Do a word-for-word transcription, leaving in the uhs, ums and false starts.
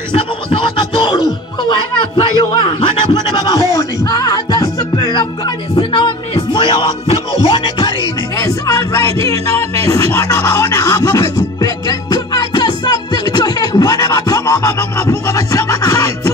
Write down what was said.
Muvhuso wa ṱaḓulu. Wherever you are. Hanefho hune vha vha hone. Ah, the Spirit of God is in our midst. Muya wa Mudzimu hone kha riṋe. Is already in our midst. Wo no vha hone hafha fhethu. Begin to utter something to Him. Vhone vha thoma u amba maṅwe mafhungo vha tshi amba naye.